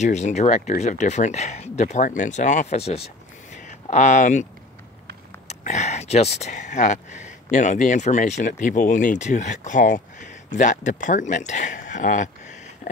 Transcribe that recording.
And directors of different departments and offices. Just, you know, the information that people will need to call that department.